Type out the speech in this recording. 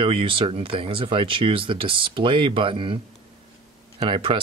You certain things. If I choose the display button and I press